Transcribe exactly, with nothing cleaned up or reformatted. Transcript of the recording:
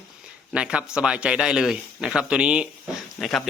นะครับสบายใจได้เลยนะครับตัวนี้นะครับ